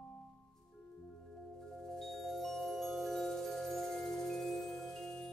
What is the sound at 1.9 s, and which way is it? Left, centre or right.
Mallet percussion, centre.